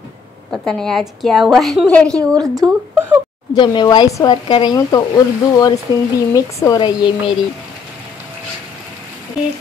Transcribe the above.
पता नहीं आज क्या हुआ है मेरी उर्दू। जब मैं वॉइस ओवर कर रही हूँ तो उर्दू और सिंधी मिक्स हो रही है मेरी।